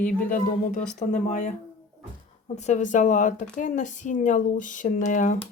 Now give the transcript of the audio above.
Її біля дому просто немає. Оце взяла таке насіння лущене.